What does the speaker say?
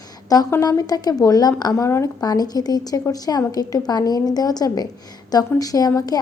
তখন আমি তাকে বললাম, আমার অনেক পানি খেতে ইচ্ছে করছে, আমাকে একটু পানি এনে দেওয়া যাবে? তখন সে আমাকে